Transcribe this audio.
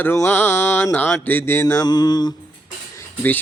నాటి దినం.